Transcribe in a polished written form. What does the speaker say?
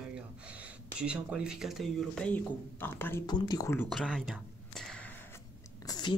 Raga, ci siamo qualificati agli europei a pari punti con l'Ucraina. Fino